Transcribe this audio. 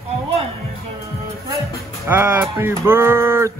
Happy birthday.